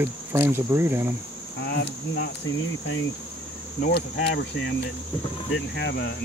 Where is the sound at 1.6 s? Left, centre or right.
Left.